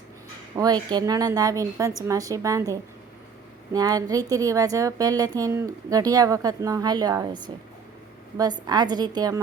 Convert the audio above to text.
હોય કે નણંદ આવીને પંચમાસી બાંધે. ને આ રીતિ રિવાજ પહેલેથી ગઢિયા વખતનો હાલ્યો આવે છે. બસ આ જ રીતે.